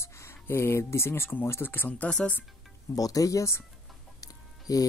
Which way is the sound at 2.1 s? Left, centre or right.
Centre.